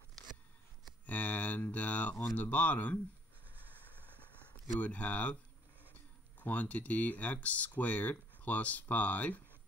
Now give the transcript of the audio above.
And on the bottom, you would have quantity x squared plus 5.